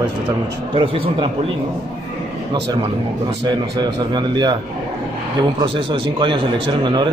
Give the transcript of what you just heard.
A disfrutar mucho. Pero sí es un trampolín, ¿no? No sé, hermano, no sé. O sea, al final del día llevo un proceso de 5 años de selecciones menores.